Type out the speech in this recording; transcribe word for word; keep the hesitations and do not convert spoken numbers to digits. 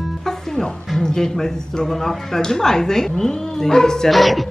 Assim, ó. Hum, gente, mas estrogonofe tá demais, hein? Hum. Delícia, né?